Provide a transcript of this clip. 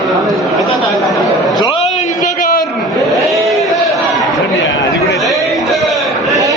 జై జగన్. అది కూడా.